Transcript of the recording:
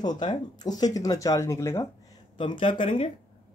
होता है उससे कितना चार्ज निकलेगा। तो हम क्या करेंगे?